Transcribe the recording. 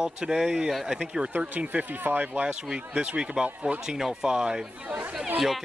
Today, I think you were 13:55 last week. This week about 14:05. You okay?